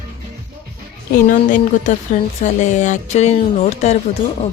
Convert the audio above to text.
ಇನ್ನೊಂದೇನು ಗೊತ್ತಾ ಫ್ರೆಂಡ್ಸ್, ಅಲ್ಲಿ ಆ್ಯಕ್ಚುಲಿ ನೀವು ನೋಡ್ತಾ ಇರ್ಬೋದು.